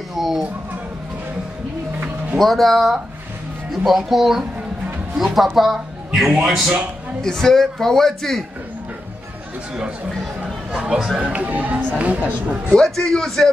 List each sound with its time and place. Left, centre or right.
0.1 s a sound: centre
2.3 s speech: centre
7.2 s a man's voice: centre
10.7 s speech: centre
11.3 s speech: right
12.7 s a man's voice: centre